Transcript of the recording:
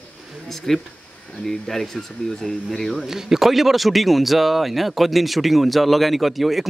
Script अनि direction सबै यो चाहिँ मेरै हो होइन। यो कहिलेबाट सुटिङ हुन्छ होइन, कति दिन सुटिङ हुन्छ, लगानी कति हो, एक।